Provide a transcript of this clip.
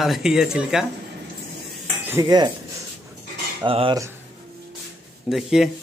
रही है छिलका, ठीक है। और देखिए।